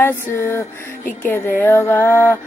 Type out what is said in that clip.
수 있게 되어가.